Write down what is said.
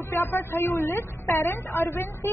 રૂપિયા પર થયું લિસ્ટ. પેરેન્ટ અરવિંદ.